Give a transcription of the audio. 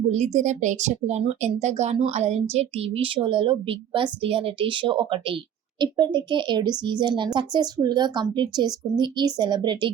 బుల్లితెర ప్రేక్షకులను ఎంతగానో అలరించే TV షోలలో big boss reality show ఒకటి. ఇప్పటికే 7 సీజన్లను సక్సెస్ఫుల్గా కంప్లీట్ చేసుకుంది ఈ సెలబ్రిటీ.